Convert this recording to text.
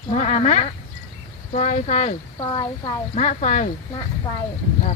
มออามะ ฟอยไฟ ฟอยไฟ มะไฟ มะไฟ